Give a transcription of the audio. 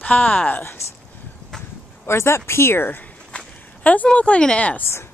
Paz. Or is that Pier? That doesn't look like an S.